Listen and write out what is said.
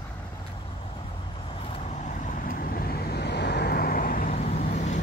(no speech)